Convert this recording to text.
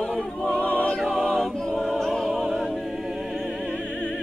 What a morning.